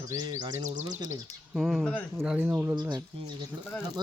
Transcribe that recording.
गाडीनं उडवलं त्याले. गाडीनं उडवलं आहे. घेतलं.